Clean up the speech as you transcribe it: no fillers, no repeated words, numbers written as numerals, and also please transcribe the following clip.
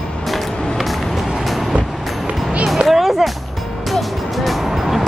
Where is it?